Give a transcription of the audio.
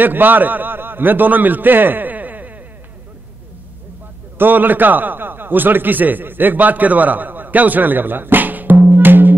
एक बार मैं दोनों मिलते हैं तो लड़का उस लड़की से एक बात के द्वारा क्या पूछने लगा बोला।